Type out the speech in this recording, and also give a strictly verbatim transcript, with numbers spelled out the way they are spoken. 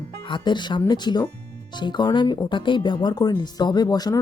হাতের সামনে ছিল, সেই কারণে আমি ওটাকেই ব্যবহার করে নিচ্ছি। টবে বসানোর।